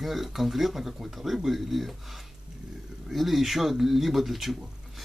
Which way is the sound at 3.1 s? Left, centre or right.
Centre.